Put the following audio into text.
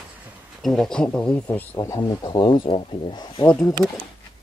Dude, I can't believe there's like how many clothes are up here. Oh, dude, look.